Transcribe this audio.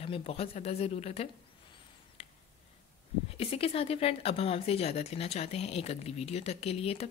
हमें बहुत ज़्यादा ज़रूरत है। इसी के साथ ही फ्रेंड्स, अब हम आपसे इजाज़त लेना चाहते हैं एक अगली वीडियो तक के लिए। तब।